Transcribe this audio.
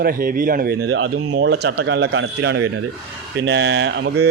ഹെവിയിലാണ് വരുന്നത്. അതും മുകളിലെ ചട്ടൊക്കെ നല്ല കനത്തിലാണ് വരുന്നത്. പിന്നെ നമുക്ക്